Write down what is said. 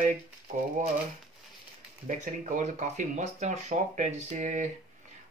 एक cover, back side cover तो काफ़ी मस्त है और सॉफ्ट है, जिसे।